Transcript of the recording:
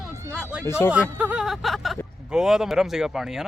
It's not like It's Goa. Okay. Goa تاں گرم سیگا پانی، ہے نا؟